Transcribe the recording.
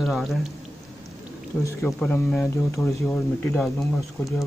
आ रहा है। तो इसके ऊपर हम मैं जो थोड़ी सी और मिट्टी डाल दूँगा, उसको जो है।